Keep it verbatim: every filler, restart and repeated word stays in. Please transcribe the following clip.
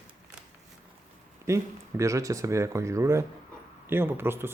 I bierzecie sobie jakąś rurę i ją po prostu